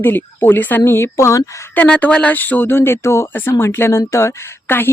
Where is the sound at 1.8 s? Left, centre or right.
Left.